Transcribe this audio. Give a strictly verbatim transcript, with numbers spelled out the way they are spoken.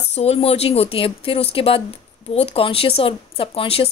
Soul merging होती है, फिर उसके बाद बहुत कॉन्शियस और सबकॉन्शियस।